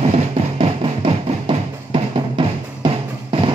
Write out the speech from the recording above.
(no speech)